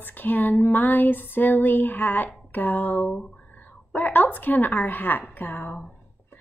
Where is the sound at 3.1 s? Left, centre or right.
Centre.